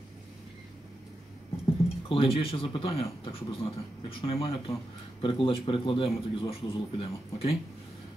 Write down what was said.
Колеги, чи є ще запитання, так щоб знати? Якщо немає, то перекладач перекладе, ми тоді з вашого дозволу підемо. Окей?